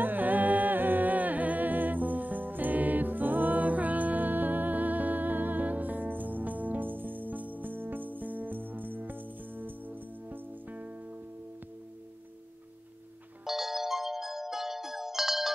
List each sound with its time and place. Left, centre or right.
0.0 s music: right
13.5 s music: centre